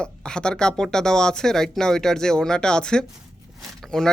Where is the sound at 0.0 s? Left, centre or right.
Left.